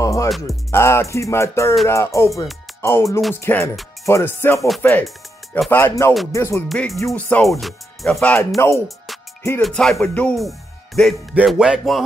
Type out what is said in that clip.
100. I keep my third eye open on Luce Cannon for the simple fact, if I know this was Big U Soldier, if I know he the type of dude that Wack 100.